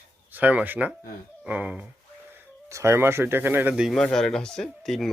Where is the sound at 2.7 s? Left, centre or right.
Right.